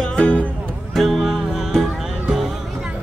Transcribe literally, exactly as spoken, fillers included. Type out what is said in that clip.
No, I won't.